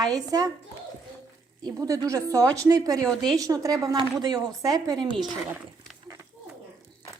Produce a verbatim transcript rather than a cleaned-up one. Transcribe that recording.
І буде дуже сочний, періодично треба нам буде його все перемішувати.